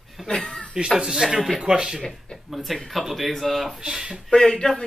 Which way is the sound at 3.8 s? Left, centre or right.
Centre.